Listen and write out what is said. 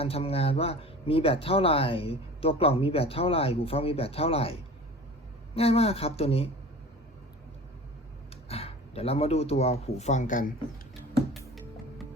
ทำงานว่ามีแบตเท่าไหร่ ตัวกล่องมีแบตเท่าไหร่ หูฟังมีแบตเท่าไหร่ ง่ายมากครับตัวนี้ เดี๋ยวเรามาดูตัวหูฟังกัน